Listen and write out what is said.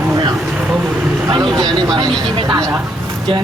ไม่เอา ไม่มี แล้วเจียนี่มา ไม่มีกินไปตัดเหรอ